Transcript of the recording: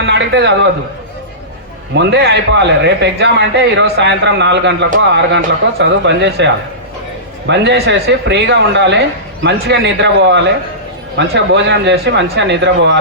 అడిగితే చదవద్దు, ముందే అయిపోవాలి. రేపు ఎగ్జామ్ అంటే ఈరోజు సాయంత్రం 4 గంటలకు 6 గంటలకు చదువు బంద్ చేసేయాలి. బంద్ చేసేసి ఫ్రీగా ఉండాలి, మంచిగా నిద్రపోవాలి, మంచిగా భోజనం చేసి మంచిగా నిద్రపోవాలి.